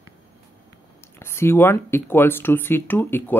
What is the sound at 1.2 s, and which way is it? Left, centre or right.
Speech, centre.